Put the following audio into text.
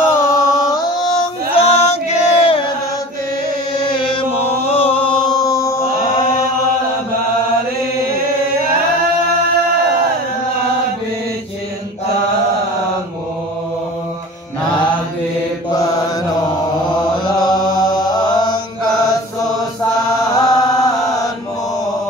Sakit hatimu. Khairul bariyah, Nabi cintamu, Nabi penolong kesusahanmu.